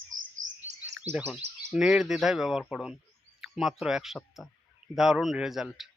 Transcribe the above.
দেখুন, নির্দ্বিধায় ব্যবহার করুন, মাত্র এক সপ্তাহ, দারুণ রেজাল্ট।